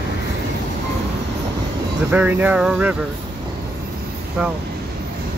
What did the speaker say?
It's a very narrow river. Well,